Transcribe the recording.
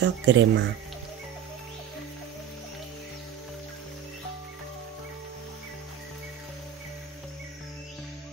Crema.